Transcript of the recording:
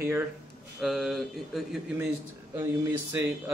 Here, you may see.